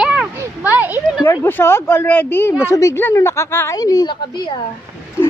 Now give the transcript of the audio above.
But even though You're busog already. Masubigla nung nakakain eh. Bigla ka, Bi, ah.